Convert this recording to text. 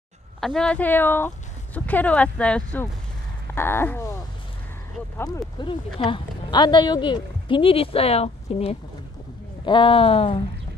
안녕하세요. 쑥 캐러 왔어요. 쑥. 아, 뭐 담을 그러기나. 자, 아, 나 여기 비닐 있어요. 비닐. 야.